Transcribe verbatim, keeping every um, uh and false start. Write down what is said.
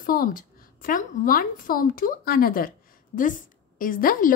Formed from one form to another. This is the